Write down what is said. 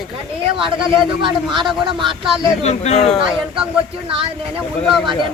నన్ను ఏం అడగలేదు, వాడు మాట కూడా మాట్లాడలేదు. నా వెనకంగా వచ్చి నేనే ముందో వాడు.